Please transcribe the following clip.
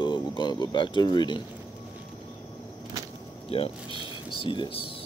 So we're gonna go back to reading. Yeah, you see this.